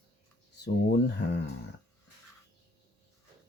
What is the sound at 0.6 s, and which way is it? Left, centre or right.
Speech, left.